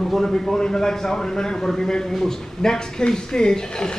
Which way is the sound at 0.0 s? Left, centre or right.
Centre.